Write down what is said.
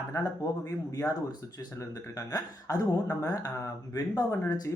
அதனால போகவே முடியாத ஒரு சுச்சுவேஷன்ல இருந்துட்டு இருக்காங்க. அதுவும் நம்ம வெண்பாவை நினைச்சு.